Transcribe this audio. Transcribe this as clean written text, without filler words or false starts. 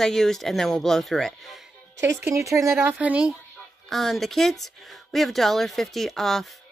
I used, and then we'll blow through it. Chase, can you turn that off, honey? On the kids, we have $1.50 off.